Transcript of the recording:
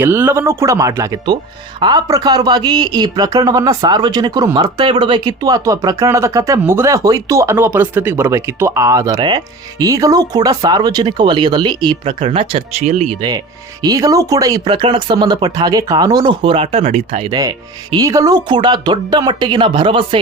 ಎಲ್ಲವನ್ನೂ ಕೂಡ ಮಾಡಲಾಗಿತ್ತು. ಆ ಪ್ರಕಾರವಾಗಿ ಈ ಪ್ರಕರಣವನ್ನ ಸಾರ್ವಜನಿಕರು ಮರ್ತೇ ಬಿಡಬೇಕಿತ್ತು ಅಥವಾ ಪ್ರಕರಣದ ಕತೆ ಮುಗದೇ ಹೋಯ್ತು ಅನ್ನುವ ಪರಿಸ್ಥಿತಿಗೆ ಬರಬೇಕಿತ್ತು. ಆದರೆ ಈಗಲೂ ಕೂಡ ಸಾರ್ವಜನಿಕ ವಲಯದಲ್ಲಿ ಈ ಪ್ರಕರಣ ಚರ್ಚೆಯಲ್ಲಿ ಇದೆ. ಈಗಲೂ ಕೂಡ ಈ ಪ್ರಕರಣಕ್ಕೆ ಸಂಬಂಧಪಟ್ಟ ಹಾಗೆ ಕಾನೂನು ಹೋರಾಟ ನಡೀತಾ ಇದೆ. ಈಗಲೂ ಕೂಡ ದೊಡ್ಡ ಮಟ್ಟಿಗಿನ ಭರವಸೆ.